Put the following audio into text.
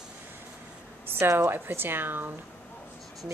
So I put down.